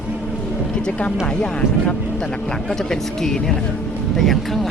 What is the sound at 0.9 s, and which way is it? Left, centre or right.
Speech, left.